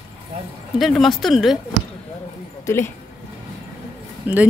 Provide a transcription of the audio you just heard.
ಇದುಂಟು ಮಸ್ತ್ ಉಂಡು ತುಲೆ.